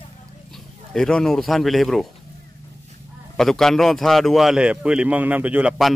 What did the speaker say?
Droeneuh urusan piléh broh. Pasukan droe sa, dua, lhèe, peuet, limong, nam, tujoh, lapan.